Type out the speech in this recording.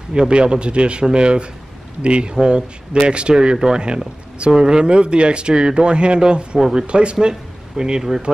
You'll be able to just remove the exterior door handle. So we've removed the exterior door handle for replacement. We need to replace.